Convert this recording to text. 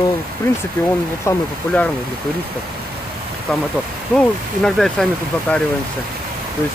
В принципе, он вот самый популярный для туристов. Самое то. Ну, иногда и сами тут затариваемся. То есть.